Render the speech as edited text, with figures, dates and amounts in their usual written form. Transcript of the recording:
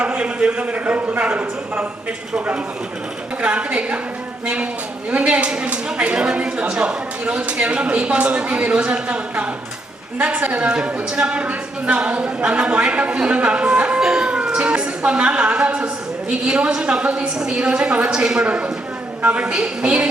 ఏమైనా ఏ విధమైన డౌట్ ఉన్నా అడగచ్చు. మనం నెక్స్ట్ ప్రోగ్రామ్. క్రాంతిరేఖ. మేము న్యూ ఇండియా ఇన్సూరెన్స్లో హైదరాబాద్ నుంచి వచ్చాము. ఈ రోజు కేవలం మీకోసమే మేము ఈ రోజంతా ఉంటాము. ఇందాక సార్ కదా, వచ్చినప్పుడు తీసుకుందాము అన్న పాయింట్ ఆఫ్ వ్యూలో కాకుండా చిన్న కొన్నాళ్ళు ఆగాల్సి వస్తుంది. మీకు ఈ రోజు డబ్బులు తీసుకుని ఈ రోజే కవర్ చేయబడదు. కాబట్టి మీరు.